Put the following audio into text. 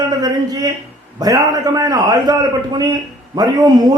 ధరించి భయానకమైన ఆయుధాలు పట్టుకుని మరియు